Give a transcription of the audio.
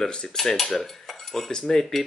Dealership Center. What is maybe